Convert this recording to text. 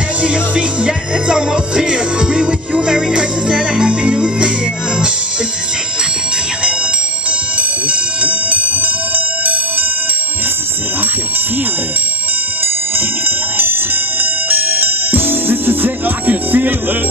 Edge of your seat, yeah, it's almost here. We wish you a Merry Christmas and a Happy New Year. This is it, I can feel it. This is it. This is it, I can feel it. Can you feel it too? This is it, I can feel it.